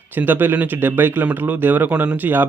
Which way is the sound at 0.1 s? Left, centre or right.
Right.